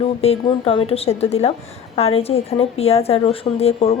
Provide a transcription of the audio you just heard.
বেগুন, টমেটো সেদ্ধ দিলাম। আর এই যে এখানে পেঁয়াজ আর রসুন দিয়ে করব।